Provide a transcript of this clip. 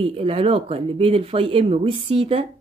العلاقة اللي بين ال phi m وال theta.